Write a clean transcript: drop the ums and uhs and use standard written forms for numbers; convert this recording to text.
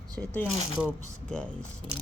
So, ito yung gloves, guys. Ayan.